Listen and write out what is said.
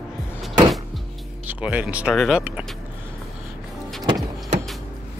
Let's go ahead and start it up.